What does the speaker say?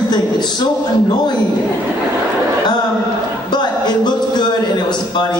It's so annoying. But it looked good and it was funny.